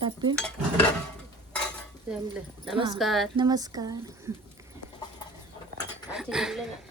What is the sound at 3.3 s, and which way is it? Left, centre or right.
Speech, centre.